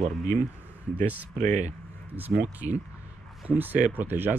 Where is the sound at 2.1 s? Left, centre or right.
Right.